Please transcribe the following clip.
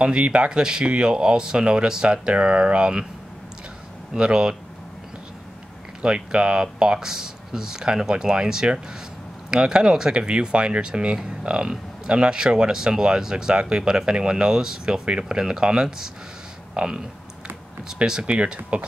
On the back of the shoe, you'll also notice that there are little like boxes, kind of like lines here. It kind of looks like a viewfinder to me. I'm not sure what it symbolizes exactly, but if anyone knows, feel free to put it in the comments. It's basically your typical